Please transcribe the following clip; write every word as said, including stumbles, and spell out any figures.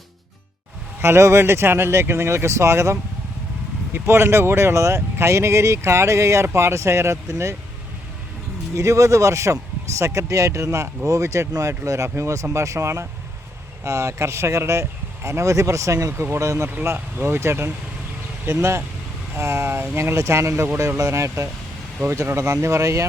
Hello world ചാനലിലേക്ക് നിങ്ങൾക്ക് സ്വാഗതം. ഇപ്പോൾ എന്റെ കൂടെയുള്ളത് കൈനകരി കാടുകയ്യാർ പാടശേഖരത്തിന് ഇരുപത് വർഷം സെക്രട്ടറി ആയിട്ടിരുന്ന ഗോപിച്ചേട്ടനുമായിട്ടുള്ള ഒരു അഭിമുഖ സംഭാഷണമാണ്. ആ, കർഷകരുടെ അനവധി പ്രശ്നങ്ങൾക്ക് കൂടെ നിന്നിട്ടുള്ള ഗോപിച്ചേട്ടൻ ഇന്ന് ആ, ഞങ്ങളുടെ ചാനലിന്റെ കൂടെ ഉള്ളതിനായിട്ട് ഗോപിച്ചേട്ടനോട് നന്ദി പറയുകയാണ്.